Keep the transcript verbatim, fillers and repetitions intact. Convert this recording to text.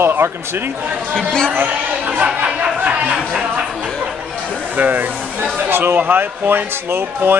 Oh, Arkham City? You beat it! Dang. So high points, low points.